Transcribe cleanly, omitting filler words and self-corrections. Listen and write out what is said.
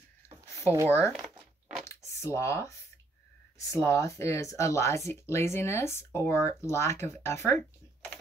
4, sloth. Sloth is a laziness or lack of effort.